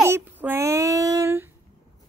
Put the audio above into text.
Plane.